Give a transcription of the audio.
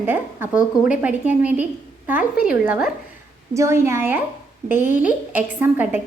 അപ്പോൾ കൂടെ പഠിക്കാൻ വേണ്ടി താല്പര്യമുള്ളവർ ജോയിൻ ആയാൽ daily exam conduct.